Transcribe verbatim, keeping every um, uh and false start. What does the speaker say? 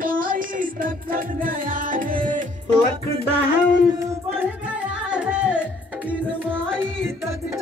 मई तक चल गया है लॉकडाउन बढ़ गया है, तीन मई तक।